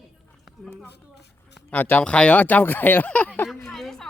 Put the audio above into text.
เอาจับไข่เหรอ จับไข่เหรอ